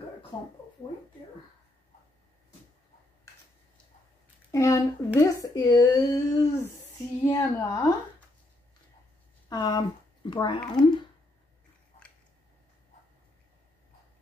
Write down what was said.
Got a clump of white there. And this is Sienna brown.